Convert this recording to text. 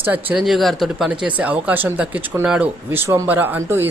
చిరంజీవి గారితో పనిచేసే అవకాశం దక్కించుకున్నాడు విశ్వంబర అంటూ ఈ.